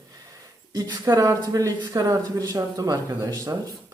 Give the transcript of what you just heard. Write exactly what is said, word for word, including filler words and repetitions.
X kare artı bir ile x kare artı biri çarptım arkadaşlar.